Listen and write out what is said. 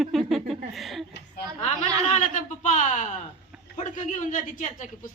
आम्हाला आला तर पप्पा फडकं घेऊन जाते चर्चा की.